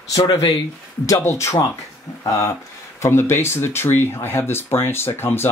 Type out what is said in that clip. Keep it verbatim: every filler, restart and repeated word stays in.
Sort of a double trunk. Uh, from the base of the tree, I have this branch that comes up.